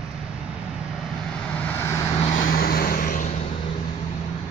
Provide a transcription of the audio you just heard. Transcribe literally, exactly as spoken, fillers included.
(no speech)